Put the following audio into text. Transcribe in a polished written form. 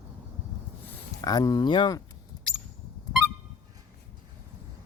안녕.